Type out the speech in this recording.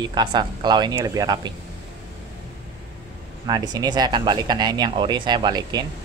Kasar, kalau ini lebih rapi. Nah, di sini saya akan balikan ya, ini yang ori saya balikin.